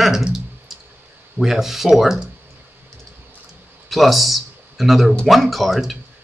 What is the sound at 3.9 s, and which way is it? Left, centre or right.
Speech, centre.